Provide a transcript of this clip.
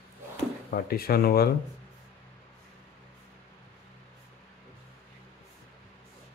Partition wall.